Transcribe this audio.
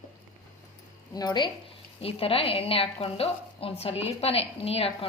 ನೋಡಿ, ಈ ಥರ ಎಣ್ಣೆ ಹಾಕ್ಕೊಂಡು ಒಂದು ಸ್ವಲ್ಪನೇ ನೀರು ಹಾಕ್ಕೊಂಡು.